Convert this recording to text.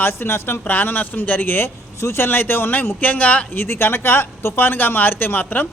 ఆస్తి నష్టం, ప్రాణ నష్టం జరిగే సూచనలు అయితే ఉన్నాయి. ముఖ్యంగా ఇది కనుక తుఫానుగా మారితే మాత్రం.